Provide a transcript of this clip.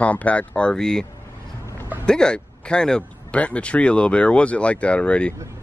Compact RV. I think I kind of bent the tree a little bit, or was it like that already?